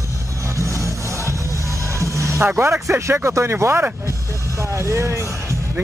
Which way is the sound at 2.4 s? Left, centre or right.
Right.